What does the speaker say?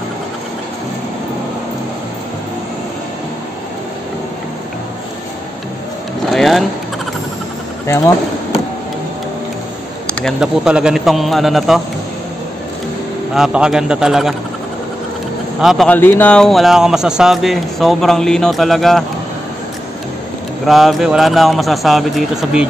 So ayan. Tingnan mo. Ganda po talaga nitong ano na to. Napakaganda talaga. Napakalinaw, wala akong masasabi. Sobrang linaw talaga. Grabe, wala na akong masasabi dito sa video.